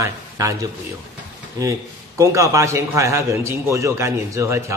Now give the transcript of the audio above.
答案就不用，因为公告8000块，它可能经过若干年之后会调。